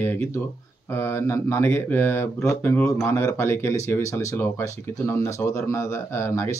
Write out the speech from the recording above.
ಆಗಿದ್ದು, ನನಗೆ ಬೃಹತ್ ಬೆಂಗಳೂರು ಮಹಾನಗರ ಪಾಲಿಕೆಯಲ್ಲಿ ಸೇವೆ ಸಲ್ಲಿಸಲು ಅವಕಾಶ ಸಿಕ್ಕಿತ್ತು. ನನ್ನ ಸಹೋದರನಾದ ನಾಗೇಶ್.